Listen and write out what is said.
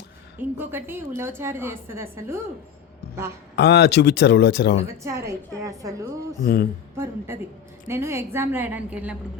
ఇంకొకటి ఉలవచారు చేస్తుంది అసలు. బా. చూపించారు ఉలవచారు, అవును. ఉలవచారు అయితే అసలు సూపర్ ఉంటది. నేను ఎగ్జామ్ రాయడానికి వెళ్ళినప్పుడు.